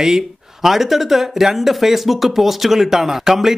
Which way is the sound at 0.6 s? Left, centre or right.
Centre.